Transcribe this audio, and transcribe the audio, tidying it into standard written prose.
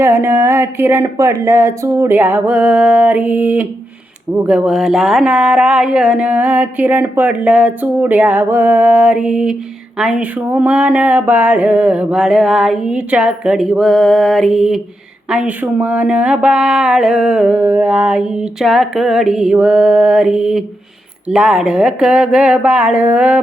किरण पडलं चुड्यावरी. उगवला नारायण, किरण पडलं चुड्यावरी. अंशुमन बाळ बाळ आईच्या कडीवरी. अंशुमन बाळ आईच्या कडीवरी. लाडक ग बाळ.